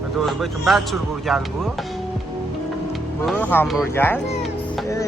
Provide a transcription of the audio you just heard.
Doğru, bakın Belcher Burger bu. Bu hamburger.